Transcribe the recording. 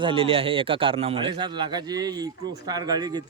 झालेली आहे एका कारणामुळे. 7.5 लाखाची इको स्टार गाडी घेतली.